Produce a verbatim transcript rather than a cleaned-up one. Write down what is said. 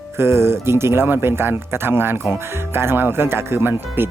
คือจริง ๆ แล้วมันเป็นการกระทำงานของการทำงานของเครื่องจักรคือมันปิด